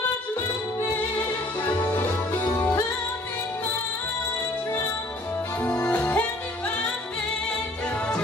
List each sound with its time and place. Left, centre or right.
5.7 s music: left